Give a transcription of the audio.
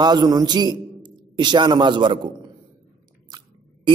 నమాజు నుంచి ఇషా నమాజ్ వరకు.